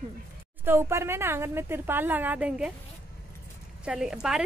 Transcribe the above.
तो ऊपर में ना आंगन में तिरपाल लगा देंगे। चलिए बारिश।